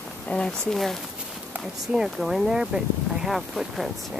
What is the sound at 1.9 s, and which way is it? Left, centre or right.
Speech, centre.